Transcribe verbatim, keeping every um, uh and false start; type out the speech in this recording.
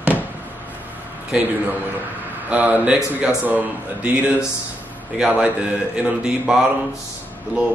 Can't do nothing with them. Uh, next we got some Adidas. They got like the N M D bottoms, the little